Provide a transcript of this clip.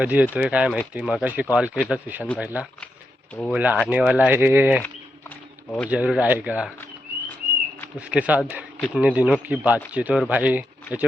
कधी येतोय काय माहिती. मगाशी कॉल केला सुशांत भाईला, वो बोला आने वाला है, वो जरूर आएगा. उसके साथ कितने दिनों की बातचीत और भाई त्याचे.